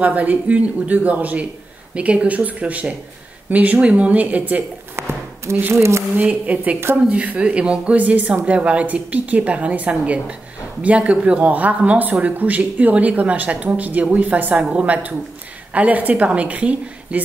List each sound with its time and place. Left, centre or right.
0.0 s speech: right
4.9 s a sound: right
5.6 s speech: right
6.2 s speech: right